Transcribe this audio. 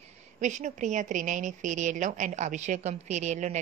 విష్ణుప్రియ త్రినయని సీరియల్లో అండ్ అభిషేకం సీరియల్లో.